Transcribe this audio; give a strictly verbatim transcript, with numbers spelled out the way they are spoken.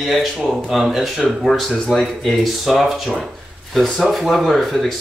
The actual um, Etcha works as like a soft joint. The self-leveler, if it